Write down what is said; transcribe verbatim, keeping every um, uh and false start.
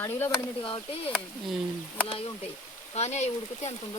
అడవిలో పడినట్టు కాబట్టి ఇలాగే ఉంటాయి. కానీ అవి ఉడికితే అంత ఉండదు.